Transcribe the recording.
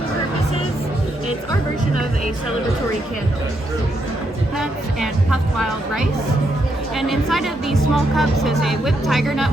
Purposes, it's our version of a celebratory candle. Nuts and puffed wild rice. And inside of these small cups is a whipped tiger nut.